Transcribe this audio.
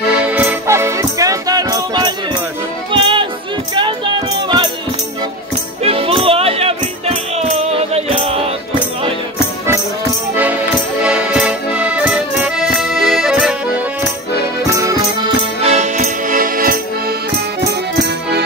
Vai-se cantar no bailinho, vai-se cantar no bailinho, e vai abrindo a roda, e vai abrindo a roda.